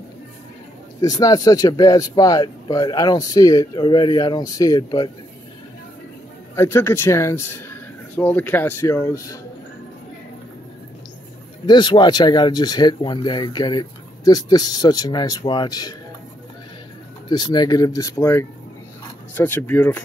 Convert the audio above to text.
It's not such a bad spot, but I don't see it already. I don't see it, but I took a chance. It's all the Casios. This watch I got to just hit one day and get it. This is such a nice watch. This negative display, such a beautiful.